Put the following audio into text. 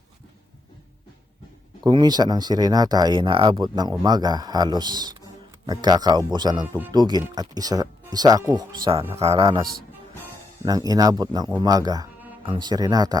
Kung minsan ang serenata ay inaabot ng umaga, halos nagkakaubusan ng tugtugin at isa ako sa nakaranas ng inabot ng umaga ang serenata.